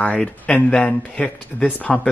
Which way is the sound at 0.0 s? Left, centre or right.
Centre.